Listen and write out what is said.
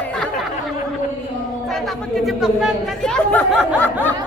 Saya takut kejebak banget ya.